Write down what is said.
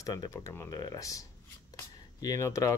Bastante Pokémon de veras. Y en otra